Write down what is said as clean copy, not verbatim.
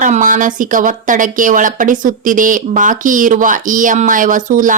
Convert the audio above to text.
ಮಾನಸಿಕ ಒತ್ತಡಕ್ಕೆ ಒಳಪಡಿಸುತ್ತಿದೆ. ಬಾಕಿ ಇರುವ ಇಎಂಐ.